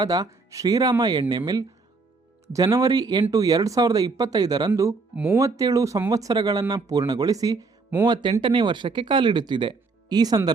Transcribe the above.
ಶ್ರೀರಾಮ ಎಣ್ಣೆ ಮಿಲ್ ಜನವರಿ 8, 2025ರಂದು 37 ಸಂವತ್ಸರಗಳನ್ನು ಪೂರ್ಣಗೊಳಿಸಿ 38ನೇ ವರ್ಷಕ್ಕೆ ಕಾಲಿಡುತ್ತಿದೆ. ಈ ಸಂದರ್ಭ.